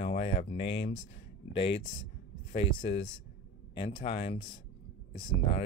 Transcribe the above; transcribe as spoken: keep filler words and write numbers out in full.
I have names, dates, faces, and times. This is not a